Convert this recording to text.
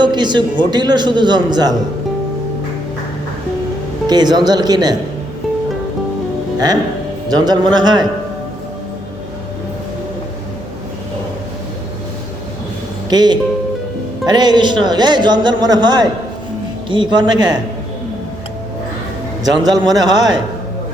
কিছু ঘটিল শুধু জঞ্জাল। কে জঞ্জাল কি না? হ্যাঁ, জঞ্জাল মনে হয় কি? আরে কৃষ্ণ, এই জঞ্জাল মনে হয় কি কর না? কে জঞ্জাল মনে হয়?